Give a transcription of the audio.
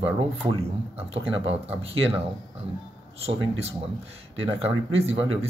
Overall volume I'm talking about, I'm here now, I'm solving this one. Then I can replace the value of this.